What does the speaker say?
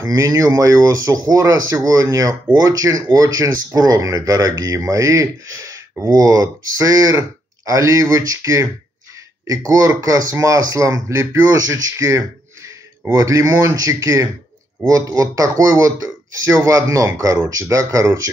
Меню моего сухура сегодня очень-очень скромный, дорогие мои. Вот, сыр, оливочки, икорка с маслом, лепешечки, вот, лимончики. Вот такой вот все в одном, короче, да, короче.